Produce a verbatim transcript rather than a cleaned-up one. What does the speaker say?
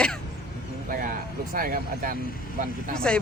แล้วก็ลูกไส้ครับอาจารย์วันกีตาร์ ใส่